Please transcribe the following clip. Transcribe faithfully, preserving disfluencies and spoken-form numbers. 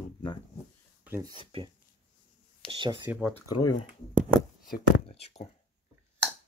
Трудно, в принципе. Сейчас я его открою. Секундочку.